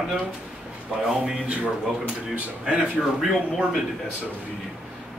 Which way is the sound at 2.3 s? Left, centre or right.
Right.